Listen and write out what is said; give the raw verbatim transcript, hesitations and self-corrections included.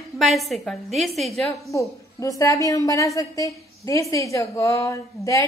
Bicycle. This is a book. दूसरा भी हम बना सकते हैं, this is a girl, that.